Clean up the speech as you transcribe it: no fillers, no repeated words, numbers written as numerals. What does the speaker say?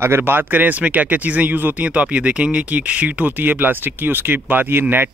अगर बात करें इसमें क्या क्या चीज़ें यूज़ होती हैं तो आप ये देखेंगे कि एक शीट होती है प्लास्टिक की, उसके बाद ये नेट।